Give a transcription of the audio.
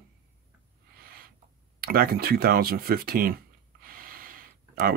Back in 2015, I